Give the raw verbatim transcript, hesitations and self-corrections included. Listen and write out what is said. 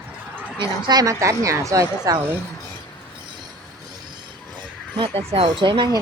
ให้น้องชายมาตัดหญ้าซอยแต่เช้าเลยค่ะ มาแต่เช้าช่วยมาเฮ็ด